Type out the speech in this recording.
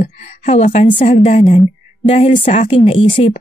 Hawakan sa hagdanan dahil sa aking naisip.